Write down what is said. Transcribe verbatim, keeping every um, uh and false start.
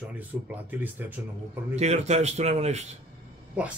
Oni su platili stečajnom upravniku. Tigar Times tu nema ništa. Pa.